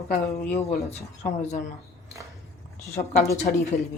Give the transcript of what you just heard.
ইয়েও বলেছে সমরেশ মা, সব কালো ছাড়িয়ে ফেলবি।